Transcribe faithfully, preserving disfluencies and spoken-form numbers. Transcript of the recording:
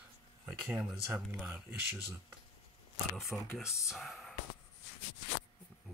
My camera is having a lot of issues with autofocus.